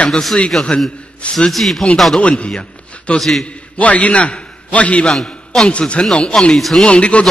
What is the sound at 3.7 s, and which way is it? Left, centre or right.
A man's voice, left.